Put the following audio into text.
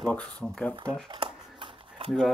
Plax 22-es. Mivel